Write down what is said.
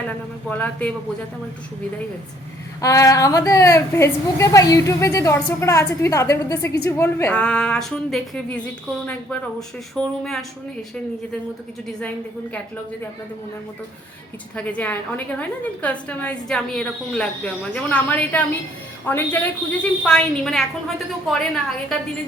আমার বলাতে বা বোঝাতে আমার একটু সুবিধাই হয়েছে। আর আমাদের ফেসবুকে বা ইউটিউবে যে দর্শকরা আছে, তুমি তাদের উদ্দেশ্যে কিছু বলবে? আসুন, দেখে ভিজিট করুন একবার, অবশ্যই শোরুমে আসুন, এসে নিজেদের মতো কিছু ডিজাইন দেখুন, ক্যাটালগ যদি আপনাদের মনের মতো কিছু থাকে, যে অনেকের হয় না যে কাস্টমাইজ, যে আমি এরকম লাগবে আমার, যেমন আমার এটা আমি অনেক জায়গায় খুঁজেছি, আমি পাইনি, মানে এখন হয়তো কেউ করে না, আগেকার দিনে।